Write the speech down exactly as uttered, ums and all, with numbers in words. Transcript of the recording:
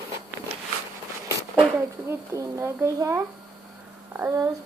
एक रह चुकी, तीन रह गई है। और।